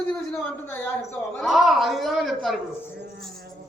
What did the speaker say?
పిలిచినావు అంటుందా? చెప్తావా మరి? అది విధంగా చెప్తాను ఇప్పుడు.